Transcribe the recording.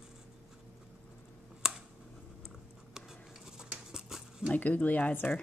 My googly eyes are